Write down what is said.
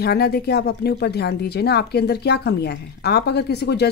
ध्यान ना दे के आप अपने ऊपर ध्यान दीजिए ना, आपके अंदर क्या कमियां हैं। आप अगर किसी को जज